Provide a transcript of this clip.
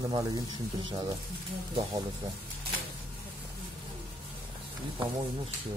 Nimaligini tushuntirishadi, xudo xohlasa. И, по-моему, все.